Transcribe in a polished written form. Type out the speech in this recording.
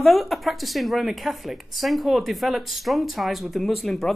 Although a practicing Roman Catholic, Senghor developed strong ties with the Muslim Brotherhood.